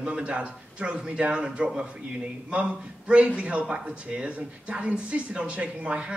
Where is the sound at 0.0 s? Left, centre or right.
Right.